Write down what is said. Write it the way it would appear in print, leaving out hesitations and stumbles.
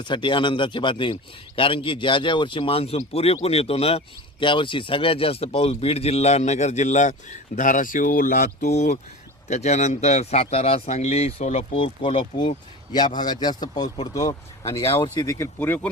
साठी आनंदाची बातमी, कारण की ज्या ज्या वर्षी मान्सून पूर्वेकडून येतो ना, त्या वर्षी सगळ्यात जास्त पाऊस बीड जिल्हा, नगर जिल्हा, धाराशिव, लातूर, त्याच्यानंतर सातारा, सांगली, सोलापूर, कोल्हापूर या भागात जास्त पाऊस पडतो. आणि यावर्षी देखील पूर्वेकडून.